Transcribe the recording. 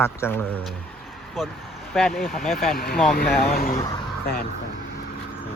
รักจังเลย คนแฟนเองค่ะแม่แฟนเอง มอมแล้วอันนี้ แฟนแฟน